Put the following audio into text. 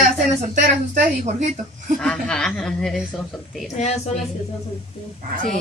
Las tiene solteras usted y Jorgito. Ajá, son solteras. Ellas son las que son solteras. Sí.